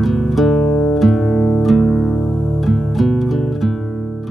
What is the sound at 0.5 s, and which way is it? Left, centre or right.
Music, left.